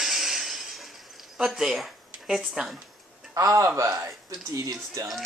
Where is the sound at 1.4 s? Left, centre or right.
Centre.